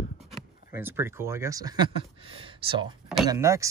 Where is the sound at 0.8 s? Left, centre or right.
Centre.